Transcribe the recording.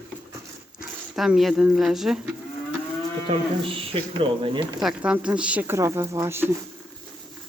Tam jeden leży. To tamten się krowę, nie? Tak, tamten się krowę właśnie.